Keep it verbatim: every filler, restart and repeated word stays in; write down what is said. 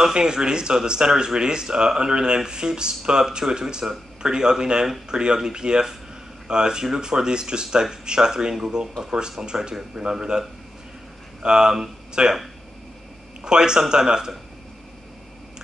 Something is released, so the standard is released uh, under the name F I P S Pub two oh two. It's a pretty ugly name, pretty ugly P D F. Uh, if you look for this, just type S H A three in Google. Of course, don't try to remember that. Um, so yeah, quite some time after.